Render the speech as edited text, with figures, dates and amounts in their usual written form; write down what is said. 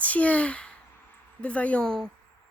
Bywają.